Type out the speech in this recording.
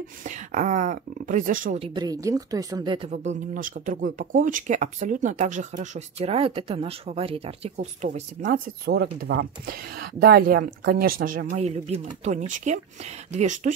Произошел ребрендинг, то есть он до этого был немножко в другой упаковочке. Абсолютно так же хорошо стирает. Это наш фаворит. Артикул 118-42. Далее, конечно же, мои любимые тонички. Две штучки.